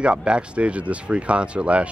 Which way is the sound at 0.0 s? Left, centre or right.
Centre.